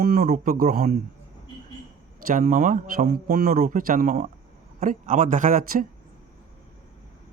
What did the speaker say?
পূর্ণরূপে গ্রহণ। চাঁদ মামা সম্পূর্ণরূপে চাঁদ মামা। আরে আবার দেখা যাচ্ছে।